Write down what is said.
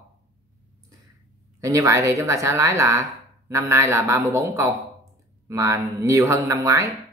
Thì như vậy thì chúng ta sẽ lấy là năm nay là 34 con mà nhiều hơn năm ngoái.